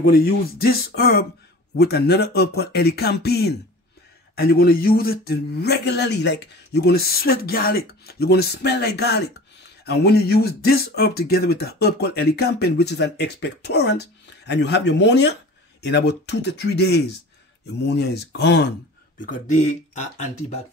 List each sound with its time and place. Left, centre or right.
0.0 s speech: left
19.1 s speech: left